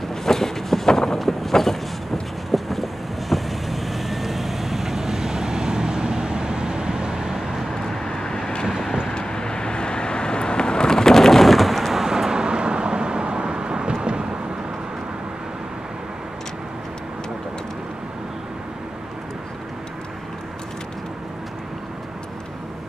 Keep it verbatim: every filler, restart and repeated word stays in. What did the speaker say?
Muutama.